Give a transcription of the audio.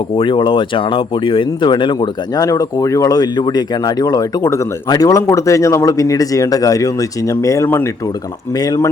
കോഴിവളമോ ചാണകപ്പൊടിയോ എന്ത് വേണേലും കൊടുക്കാം. ഞാനിവിടെ കോഴിവളമോ എല്ലുപൊടിയൊക്കെയാണ് അടിവളമായിട്ട് കൊടുക്കുന്നത്. അടിവളം കൊടുത്തു കഴിഞ്ഞാൽ നമ്മൾ പിന്നീട് ചെയ്യേണ്ട കാര്യം എന്ന് വെച്ച് കഴിഞ്ഞാൽ മേൽമണ്ണ് ഇട്ട് കൊടുക്കണം. മേൽമണ്ണ്.